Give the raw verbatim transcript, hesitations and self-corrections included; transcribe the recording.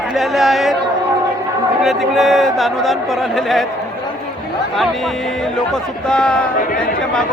आहेत, तिकडे तिकडे दानोदान परालेले आहेत आणि लोक सुद्धा त्यांच्या मागं.